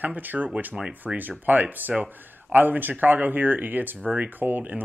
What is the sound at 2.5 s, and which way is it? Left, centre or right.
Speech, right.